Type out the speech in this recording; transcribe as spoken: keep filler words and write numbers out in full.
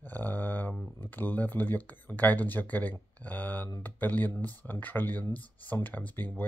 Um, the level of your guidance you're getting, and billions and trillions sometimes being wasted.